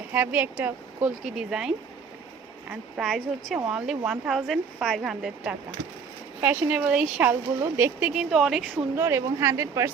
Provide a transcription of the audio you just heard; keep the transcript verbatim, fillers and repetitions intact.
Heavy একটা কলকি design and price হচ্ছে only one thousand five hundred টাকা। ফ্যাশনেবল এই শালগুলো দেখতে কিন্তু অনেক সুন্দর এবং হান্ড্রেড।